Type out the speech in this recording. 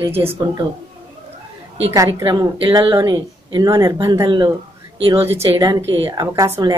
తెలియజేసుకుంటూ ఈ కార్యక్రమం ఇళ్లల్లోనే ఎన్నో నిర్బంధాలు ఈరోజు చేయడానికి అవకాశం.